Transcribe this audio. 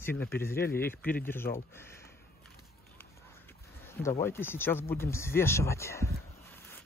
Сильно перезрели, я их передержал. Давайте сейчас будем взвешивать.